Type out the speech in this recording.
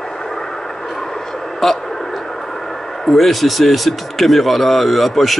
Ah, ouais, c'est ces petites caméras-là, à pas cher.